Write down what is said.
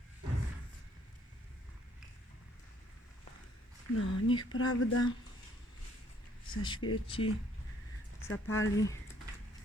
No, niech prawda zaświeci, zapali.